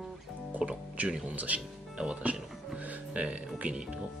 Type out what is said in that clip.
この12本差し、私の、お気に入りの。